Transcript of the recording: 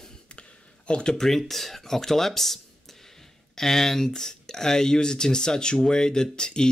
Octoprint Octolapse, and I use it in such a way that